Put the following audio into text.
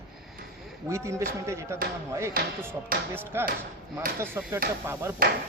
With ইনভেস্টমেন্টে যেটা তোমার হয়, এখানে তো সফটওয়্যার বেসড কাজ, মাস্টার সফটওয়্যারটা পাওয়ার পরে।